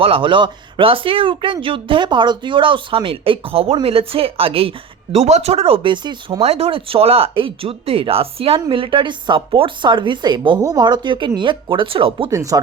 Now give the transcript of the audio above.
বলা হলো। Russia Ukraine যুদ্ধে ভারতীয়রাও সামিল, এই খবর মিলেছে আগেই। 2 বছরেরও বেশি সময় ধরে চলা এই যুদ্ধে Russian military support সার্ভিসে বহু ভারতীয়কে নিয়োগ করেছিল পুতিন।